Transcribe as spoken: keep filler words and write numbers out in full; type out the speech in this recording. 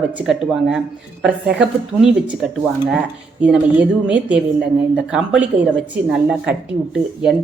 வச்சு கட்டுவாங்க. அப்புறம் சிகப்பு துணி வச்சு கட்டுவாங்க. இது நம்ம எதுவுமே தேவையில்லைங்க. இந்த கம்பளி கயிறை வச்சு நல்லா கட்டி விட்டு என்.